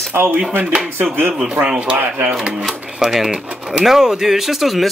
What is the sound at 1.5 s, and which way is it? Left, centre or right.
Speech, right.